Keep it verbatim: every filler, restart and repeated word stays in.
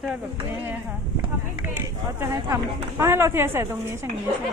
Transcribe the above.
ช่วยแบบนี้นะคะ เขาจะให้ทำเขาให้เราเทใส่ตรงนี้ใช่ไหมใช่ไหม?